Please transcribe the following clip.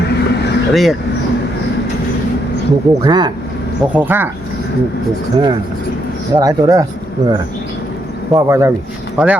เรียก 665 665 665 แล้วหลายตัวเด้อ เออ พ่อไปแล้ว พอแล้ว